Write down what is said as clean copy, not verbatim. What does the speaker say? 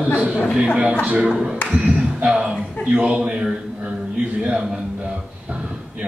Decision came down to UAlbany or UVM, and you